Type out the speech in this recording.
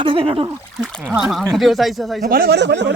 Size size. വല, വല, വല.